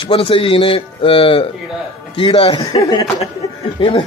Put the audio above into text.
बचपन से ही इन्हें कीड़ा है। इन्हें।